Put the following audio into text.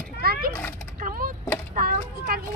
Nanti kamu taruh ikan ini.